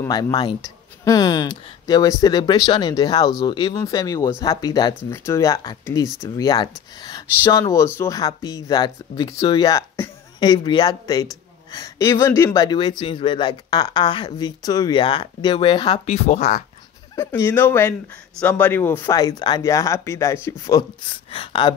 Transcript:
My mind. There was celebration in the house. So even Femi was happy that Victoria at least react. Sean was so happy that Victoria reacted. Even the Mbadiwe twins were like, Victoria, they were happy for her. You know when somebody will fight and they are happy that she fought.